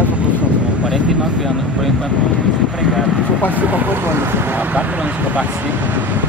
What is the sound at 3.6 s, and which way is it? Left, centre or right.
Speech, right.